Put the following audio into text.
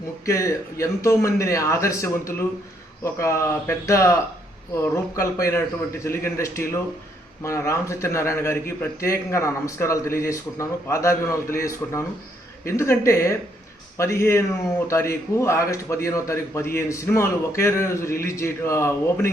ఎంతోమందిని ఆదర్శవంతులు, ఒక పెద్ద రూపకల్పైనటువంటి తెలుగు ఇండస్ట్రీలో మన రామ్ సత్యనారాయణ గారికి ప్రత్యేకంగా నా నమస్కారాలు తెలియజేసుకుంటున్నాను, పాదాభివందనాలు తెలియజేసుకుంటున్నాను. ఎందుకంటే 15 తారీఖు, ఆగస్టు 15వ తారీఖు 15 సినిమాలు ఒకే రోజు రిలీజ్ చేయడం, ఓపెనింగ్.